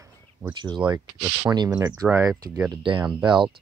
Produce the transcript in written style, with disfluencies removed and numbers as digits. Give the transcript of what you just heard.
which is like a 20-minute drive to get a damn belt.